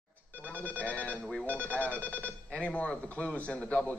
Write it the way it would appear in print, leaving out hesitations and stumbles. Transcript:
And we won't have any more of the clues in the double.